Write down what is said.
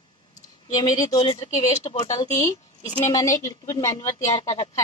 ये मेरी 2 लीटर की वेस्ट बोतल थी, इसमें मैंने एक लिक्विड मैन्योर तैयार कर रखा।